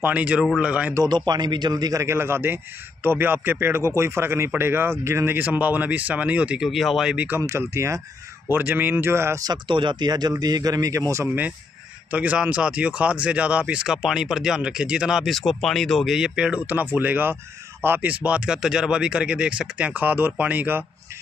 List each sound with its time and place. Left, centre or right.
0.0 s speech: centre
1.0 s a man's voice: right
2.0 s a man's voice: right
5.4 s speech: right
6.6 s speech: centre
7.2 s speech: right
7.4 s speech: right
8.5 s a man's voice: right
9.4 s speech: right
10.4 s speech: right
12.1 s speech: right; by 15.3 s centre
15.3 s speech: centre
16.1 s speech: centre; by 20.8 s right